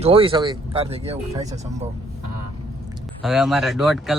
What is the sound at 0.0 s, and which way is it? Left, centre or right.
Speech, centre.